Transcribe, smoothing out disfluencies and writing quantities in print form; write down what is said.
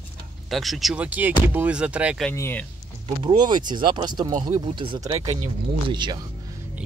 Так що чуваки, які були затрекані в Бобровиці, запросто могли бути затрекані в Музичах.